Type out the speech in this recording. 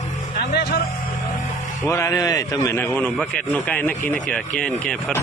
ઓરા રે તમે ને ઓનું બકેટનું કાંઈ નક્કી નથી, ક્યાંય ને ક્યાંય ફર.